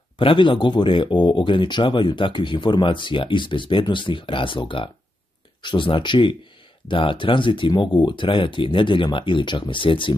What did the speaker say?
Pravila govore o ograničavanju takvih informacija iz bezbednosnih razloga, što znači da tranziti mogu trajati nedeljama ili čak mesecima.